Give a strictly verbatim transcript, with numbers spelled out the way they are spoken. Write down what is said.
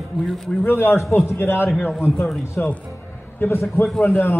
We, we really are supposed to get out of here at one thirty, so give us a quick rundown.